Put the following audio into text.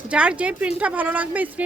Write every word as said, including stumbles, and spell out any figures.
যার যে প্রিন্টটা ভালো লাগবে স্ক্রিন।